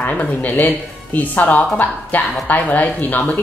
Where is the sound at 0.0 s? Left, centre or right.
Centre.